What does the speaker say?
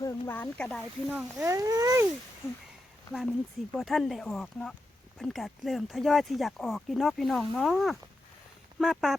เพิงหวานกระไดพี่น้องเอ้ย ว่ามันสิบ่ท่านได้ออกเนาะเพิ่นก็เริ่มทยอยสิอยากออกอยู่เนาะพี่น้องเนาะ มาป่า